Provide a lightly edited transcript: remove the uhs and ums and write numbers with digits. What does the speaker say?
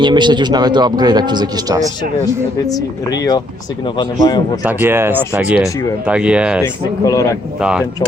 Nie myśleć już nawet o upgrade'ach przez jakiś czas. Jeszcze wiesz, w edycji Rio sygnowane mają Włoszczowską. Tak jest, tak jest, tak jest. W pięknych kolorach Tak. tęczowych.